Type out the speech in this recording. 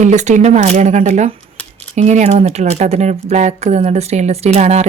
Stainless സ്റ്റീലിന്റെ മാലയാണ് കണ്ടല്ലോ, ഇങ്ങനെയാണ് വന്നിട്ടുള്ളത് കേട്ടോ. അതിന് ബ്ലാക്ക് തന്നിട്ട് സ്റ്റെയിൻലെസ് സ്റ്റീലാണ്.